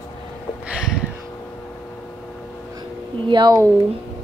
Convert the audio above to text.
Yo.